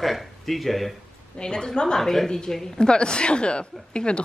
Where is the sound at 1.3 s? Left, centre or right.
Centre.